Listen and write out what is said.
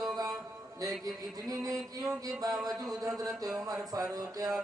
होगा। लेकिन इतनी नेकियों के बावजूद हजरत उमर फारूक।